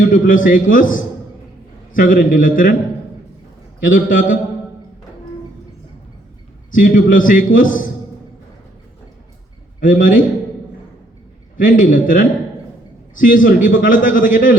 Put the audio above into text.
Cu2 plus aqueous சக 2 இலத்திரன். எதோட தாக்கம்? Cu2 plus aqueous, அதே மாதிரி 2 இலத்திரன் CSO. இப்போ களத்தாக்கத்தை கேட்டால்.